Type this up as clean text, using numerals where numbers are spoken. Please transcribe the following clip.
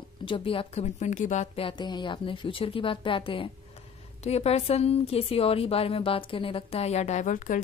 जब भी आप कमिटमेंट की बात पे आते हैं या अपने फ्यूचर की बात पे आते हैं तो ये पर्सन किसी और ही बारे में बात करने लगता है या डाइवर्ट कर।